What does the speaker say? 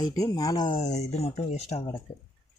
ஆகிட்டு மேலே இது மட்டும் வேஸ்ட்டாக கிடக்கு.